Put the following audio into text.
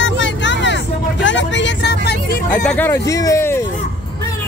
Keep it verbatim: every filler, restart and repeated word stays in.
Yo les pedí entrada para el circo. Ahí está Karol G.